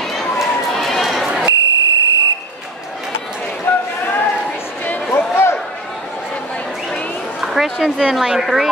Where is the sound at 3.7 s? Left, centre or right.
Left.